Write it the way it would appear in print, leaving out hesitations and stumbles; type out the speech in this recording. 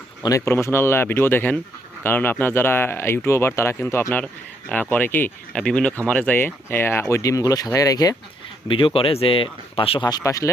অনেক promotional video দেখেন, কারণ আপনার যারা ইউটিউবার তারা কিন্তু আপনার করে কি, বিভিন্ন খামারে যায় ওই ডিমগুলো সাজায় রেখে ভিডিও করে যে 500 হাঁস।